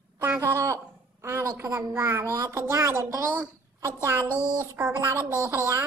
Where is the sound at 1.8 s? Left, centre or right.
Right.